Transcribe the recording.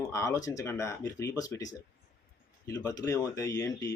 ఆలోచించకుండా మీరు free bus పెట్టేశారు. వీళ్ళు బతుకులు ఏమవుతాయి ఏంటి?